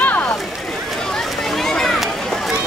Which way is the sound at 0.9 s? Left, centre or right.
Centre.